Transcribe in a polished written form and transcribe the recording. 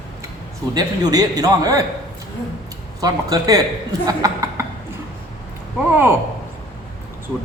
สูตรเด็ดมันอยู่ดีพี่น้องเอ้ย ซอสมะเขือเทศ โอ้ สูตร